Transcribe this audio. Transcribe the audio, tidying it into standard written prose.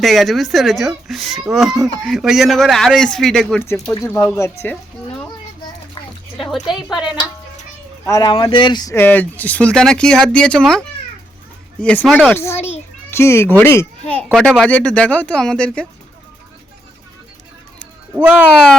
উঠে গেছে, বুঝতে পেরেছো? ও ওই জন্য করে আরো স্পিডে করছে, প্রচুর ভাউ খাচ্ছে। এটা হতেই পারে না। আর আমাদের সুলতানা কি হাত দিয়েছো মা? স্মার্ট ওয়াচ কি ঘড়ি? হ্যাঁ। কটা বাজে একটু দেখাও তো আমাদেরকে। ওয়া।